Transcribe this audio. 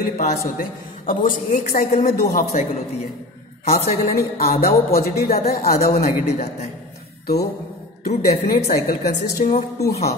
पास होते हैं। अब उस एक साइकिल में दो हाफ साइकिल होती है। हाफ साइकिल यानी आधा वो पॉजिटिव जाता है, आधा वो नेगेटिव जाता है। तो through definite cycle consisting of two half।